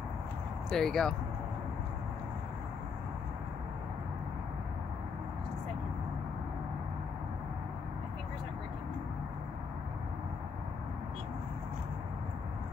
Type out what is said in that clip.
There you go. Just a second. My fingers aren't working.